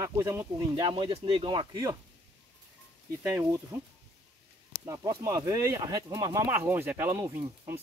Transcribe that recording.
Uma coisa muito linda. É a mãe desse negão aqui, ó. E tem outro, viu? Na próxima vez a gente vai armar mais longe, é pra ela não vir. Vamos.